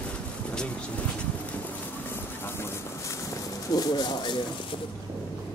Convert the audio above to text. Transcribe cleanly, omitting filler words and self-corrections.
I think somebody that way. We're out here.